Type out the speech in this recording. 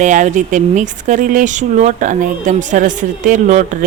આવી રીતે મિક્સ કરી લઈશું લોટ અને એકદમ સરસ રીતે લોટ.